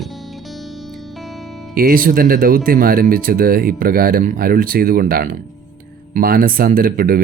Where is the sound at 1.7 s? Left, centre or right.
Right.